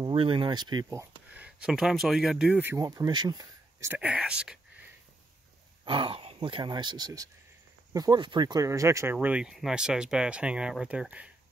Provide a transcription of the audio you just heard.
Really nice people. Sometimes all you got to do if you want permission is to ask. Oh, look how nice this is. This water's pretty clear. There's actually a really nice sized bass hanging out right there.